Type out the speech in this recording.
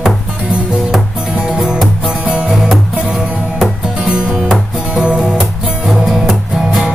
(no speech)